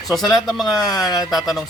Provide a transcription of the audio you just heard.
So sa lahat ng mga nagtatanong.